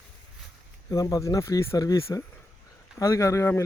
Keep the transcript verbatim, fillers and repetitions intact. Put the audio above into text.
இதுதான் பார்த்தீங்கன்னா free service. அதுக்கு அருகாமையில்.